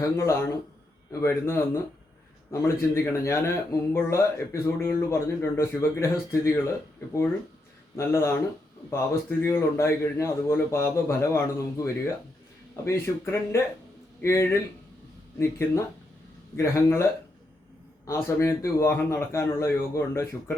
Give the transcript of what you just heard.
ഗ്രഹങ്ങളാണ് വരുന്നതെന്ന് നമ്മൾ ചിന്തിക്കണം. ഞാൻ മുമ്പുള്ള എപ്പിസോഡുകളിൽ പറഞ്ഞിട്ടുണ്ട്, ശുഭഗ്രഹസ്ഥിതികൾ എപ്പോഴും നല്ലതാണ്. പാപസ്ഥിതികൾ ഉണ്ടായിക്കഴിഞ്ഞാൽ അതുപോലെ പാപഫലമാണ് നമുക്ക് വരിക. അപ്പോൾ ഈ ശുക്രന്റെ 7-ൽ നിൽക്കുന്ന ഗ്രഹങ്ങൾ ആ സമയത്ത് വിവാഹം നടക്കാനുള്ള യോഗമുണ്ട്. ശുക്രൻ.